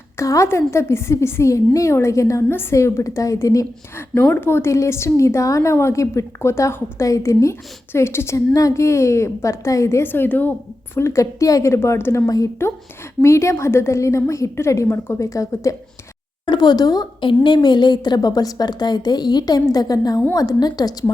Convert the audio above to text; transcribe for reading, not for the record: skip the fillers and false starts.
ಕಾದಂಥ ಬಿಸಿ ಬಿಸಿ ಎಣ್ಣೆಯೊಳಗೆ ನಾನು ಸೇವ್ ಬಿಡ್ತಾ ಇದ್ದೀನಿ. ನೋಡ್ಬೋದು ಇಲ್ಲಿ ಎಷ್ಟು ನಿಧಾನವಾಗಿ ಬಿಟ್ಕೋತಾ ಹೋಗ್ತಾ ಇದ್ದೀನಿ. ಸೊ ಎಷ್ಟು ಚೆನ್ನಾಗಿ ಬರ್ತಾ ಇದೆ. ಸೊ ಇದು ಫುಲ್ ಗಟ್ಟಿಯಾಗಿರಬಾರ್ದು ನಮ್ಮ ಹಿಟ್ಟು, ಮೀಡಿಯಮ್ ಹದದಲ್ಲಿ ನಮ್ಮ ಹಿಟ್ಟು ರೆಡಿ ಮಾಡ್ಕೋಬೇಕಾಗುತ್ತೆ. ನೋಡ್ಬೋದು ಎಣ್ಣೆ ಮೇಲೆ ಈ ಥರ ಬಬಲ್ಸ್ ಬರ್ತಾ ಇದೆ. ಈ ಟೈಮ್ದಾಗ ನಾವು ಅದನ್ನು ಟಚ್.